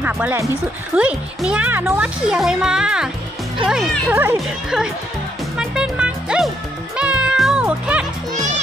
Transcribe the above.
ฮาร์เบอร์แลนด์ที่สุด เฮ้ย เนี่ยโนวาขี่อะไรมา เฮ้ยเฮ้ยเฮ้ย มันเป็นมัง เอ้ย แมว cat.